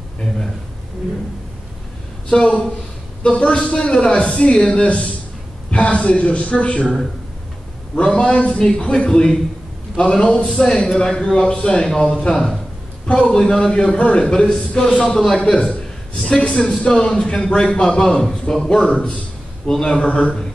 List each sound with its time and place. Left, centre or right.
2.2 s a woman's voice: centre
8.0 s a man's voice: centre